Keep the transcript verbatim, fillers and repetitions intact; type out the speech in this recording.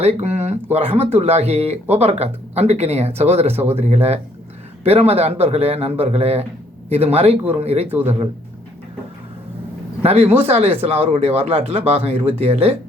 அலைக்கும் வரஹமத்துல்லாஹி வபரகாத்து. அன்பிக்கினிய சகோதர சகோதரிகளே, பிரமத அன்பர்களே, நண்பர்களே, இது மறை கூறும் இறை தூதர்கள் நபி மூசா அலைஹிஸ்ஸலாம் அவர்களுடைய வரலாற்றில் பாகம் இருபத்தி ஏழு.